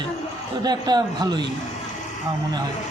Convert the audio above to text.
তো এটা একটা ভালোই আমার মনে হয়।